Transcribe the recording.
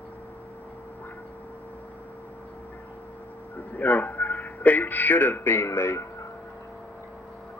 You know, it should have been me.